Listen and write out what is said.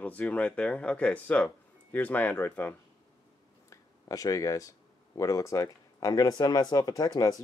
Little zoom right there. Okay, so here's my Android phone. I'll show you guys what it looks like. I'm going to send myself a text message.